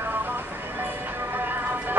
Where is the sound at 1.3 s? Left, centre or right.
Right.